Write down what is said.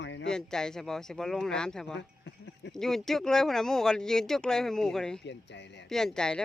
เปลี่ยนใจซะบ่ สิบ่ลงน้ำซะบ่ ยืนจึกเลยพุ้นน่ะ หมู่ก็ยืนจึกเลย หมู่ก็เลย เปลี่ยนใจแล้ว เปลี่ยนใจแล้ว